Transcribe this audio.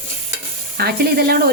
Actually ഇതെല്ലാം കൂടെ.